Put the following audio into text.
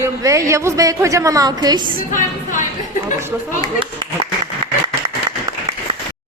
Ve Yavuz Bey'e kocaman alkış. Alkışlasanıza.